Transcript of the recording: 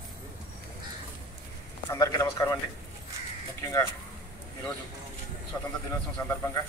అందరికీ నమస్కారం అండి. ముఖ్యంగా ఈరోజు స్వతంత్ర దినోత్సవం సందర్భంగా.